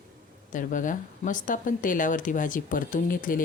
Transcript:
तर बघा, मस्त आपण तेलावरती भाजी परतून घेतलेली.